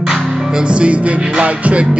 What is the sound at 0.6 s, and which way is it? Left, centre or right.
Music, right.